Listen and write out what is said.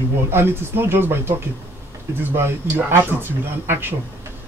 World. And it is not just by talking, it is by your Action. Attitude and action.